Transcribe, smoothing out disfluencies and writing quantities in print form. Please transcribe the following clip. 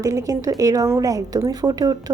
দিলে কিন্তু এই রঙগুলো একদমই ফুটে উঠতো।